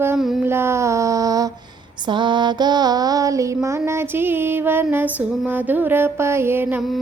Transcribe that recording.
సాగాలి మన జీవన సుమధుర పయనం.